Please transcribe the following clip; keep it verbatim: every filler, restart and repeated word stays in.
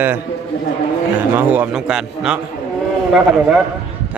อ อ่ามาห่วมน้ำกันเนาะ มากันนะ.